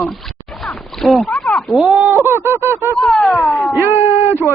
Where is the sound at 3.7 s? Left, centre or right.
Right.